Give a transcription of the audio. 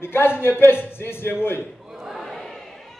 Ni kazi nyepesi. CCM oyee!